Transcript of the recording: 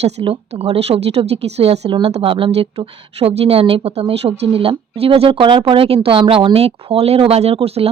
ছিল তো ঘরে সবজি টবজি কিছুই আসছিল না, তো ভাবলাম যে একটু সবজি নেওয়া নেই। প্রথমে সবজি নিলাম। সবজি বাজার করার পরে কিন্তু আমরা অনেক ফলেরও বাজার করছিলাম।